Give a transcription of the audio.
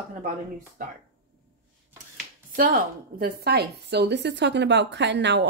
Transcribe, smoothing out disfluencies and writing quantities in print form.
Talking about a new start. So, the scythe. So, this is talking about cutting out.